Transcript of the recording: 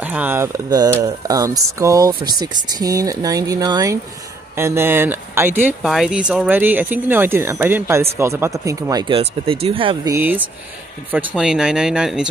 Have the skull for $16.99. And then I did buy these already. I think, no, I didn't. I didn't buy the skulls. I bought the pink and white ghost, but they do have these for $29.99. And these